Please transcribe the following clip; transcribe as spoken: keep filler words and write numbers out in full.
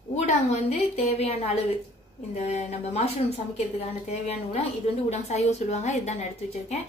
ஊடாங் வந்து தேவையான அளவு, இந்த நம்ம மஷ்ரூம் சமைக்கிறதுக்கான தேவையான ஊடாங். இது வந்து ஊடாங் சாயோ சொல்லுவாங்க. இதுதான் நான் எடுத்து வச்சிருக்கேன்.